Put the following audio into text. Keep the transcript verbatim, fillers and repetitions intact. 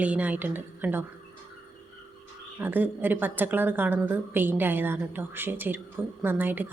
Clean ആയിട്ടുണ്ട് കണ്ടോ. അത് ഒരു പച്ച കളർ കാണുന്നത് പെയിന്റ് ആയതാണ് കേട്ടോ. പക്ഷേ ചെരുപ്പ് നന്നായിട്ട്.